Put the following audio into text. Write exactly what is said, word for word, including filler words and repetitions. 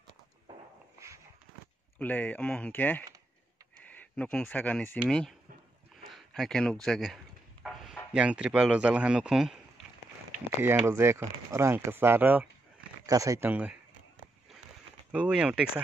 Le omo hingke nukung sakani simi haike nukjago yang tripal rojak laha nukhung hingke yang rojak orang kwcharo kasai tongo o yang teksa.